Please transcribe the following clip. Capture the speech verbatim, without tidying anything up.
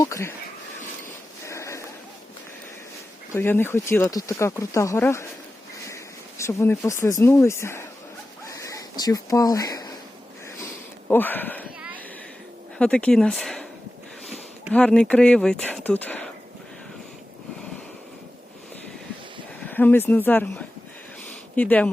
Мокре. То я не хотіла. Тут така крута гора, щоб вони послизнулися чи впали. О, отакий у нас гарний краєвид тут. А ми з Назаром йдемо.